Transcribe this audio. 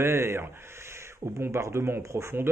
Au bombardement en profondeur.